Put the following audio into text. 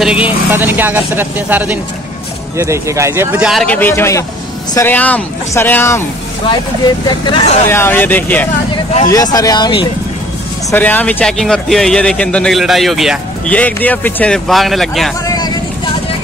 की पता नहीं क्या करते रहते हैं सारा दिन। ये देखिए गाइस, ये बाजार के बीच में ही सरेआम सरेआम सरेआम, ये देखिए ये सरेआम ही चेकिंग होती है। ये देखिए इन दोनों की लड़ाई हो गया, ये एक दिया पीछे भागने लग गया।